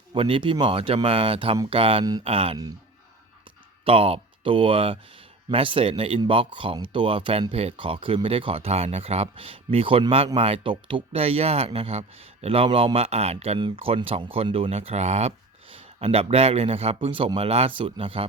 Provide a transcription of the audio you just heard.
วันนี้พี่หมอจะมาทำการอ่าน ตอบตัว message ใน inbox ของตัวแฟนเพจขอคืนไม่ได้ขอทานนะครับ มีคนมากมายตกทุกข์ได้ยากนะครับ เดี๋ยวเราลองมาอ่านกันคนสองคนดูนะครับ อันดับแรกเลยนะครับ เพิ่งส่งมาล่าสุดนะครับ